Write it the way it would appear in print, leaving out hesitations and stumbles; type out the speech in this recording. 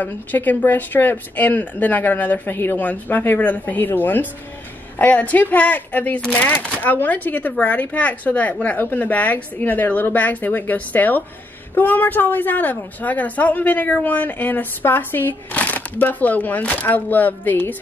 chicken breast strips, and then I got another fajita ones. My favorite are the fajita ones. I got a 2-pack of these Macs. I wanted to get the variety pack so that when I open the bags, you know, they're little bags, they wouldn't go stale. But Walmart's always out of them. So I got a salt and vinegar one and a spicy buffalo ones. I love these.